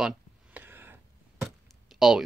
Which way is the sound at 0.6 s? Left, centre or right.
Right.